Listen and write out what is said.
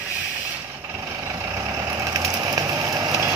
(no speech)